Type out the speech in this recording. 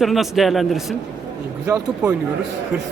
Nasıl değerlendirirsin? Güzel top oynuyoruz. Hırs.